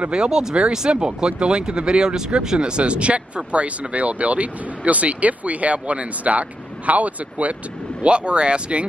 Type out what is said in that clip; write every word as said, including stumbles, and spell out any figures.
Available, it's very simple. Click the link in the video description that says check for price and availability. You'll see if we have one in stock, how it's equipped, what we're asking.